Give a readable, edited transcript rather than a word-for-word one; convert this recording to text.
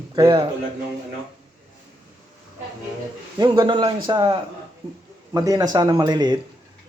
Kaya Tulad nung ano. Yung ganun lang sa Madina sana maliliit.